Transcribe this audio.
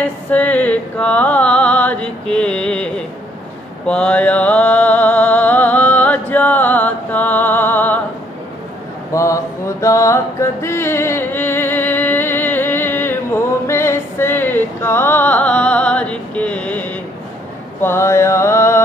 सरकार के पाया जाता, बाखुदा कदमों में सरकार के पाया।